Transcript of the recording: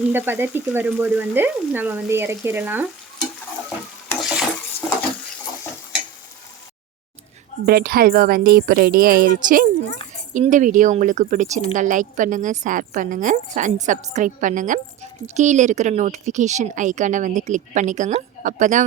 இந்த பதத்துக்கு வரும்போது வந்து நம்ம வந்து இறக்கிடலாம். பிரெட் ஹல்வா வந்து இப்போ ரெடி ஆயிருச்சு. இந்த வீடியோ உங்களுக்கு பிடிச்சிருந்தால் லைக் பண்ணுங்கள், ஷேர் பண்ணுங்கள் அண்ட் சப்ஸ்கிரைப் பண்ணுங்கள். கீழே இருக்கிற நோட்டிஃபிகேஷன் ஐக்கானை வந்து கிளிக் பண்ணிக்கோங்க. அப்போ தான்.